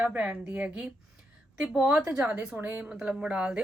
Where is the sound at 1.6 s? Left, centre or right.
Centre.